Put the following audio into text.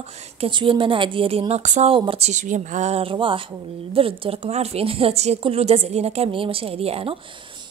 كانت شوية المناعة ديالي ناقصه ومرضت شي شوية مع الرواح والبرد، راكم عارفين هادشي كله داز علينا كاملين ماشي عليا أنا.